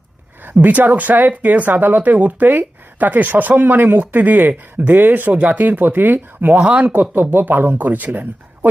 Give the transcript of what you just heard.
বিচারক সাহেব কেস আদালতে উঠতেই তাকে সসম্মানে মুক্তি দিয়ে দেশ ও জাতির প্রতি মহান কর্তব্য পালন করেছিলেন।